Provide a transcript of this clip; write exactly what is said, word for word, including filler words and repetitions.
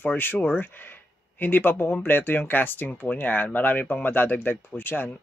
For sure, hindi pa po kumpleto yung casting po niyan. Marami pang madadagdag po dyan.